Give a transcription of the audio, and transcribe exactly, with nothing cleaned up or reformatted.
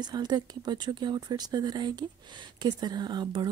साल तक के बच्चों के आउटफिट्स नज़र आएंगे, किस तरह आप बड़ों।